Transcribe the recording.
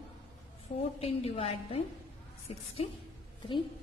14 divide by 63.